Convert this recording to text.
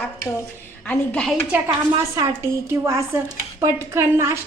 लागतं आणि घाईच्या कामासाठी किंवा असं पटकन नाश्ता.